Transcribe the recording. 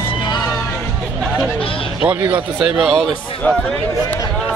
What have you got to say about all this?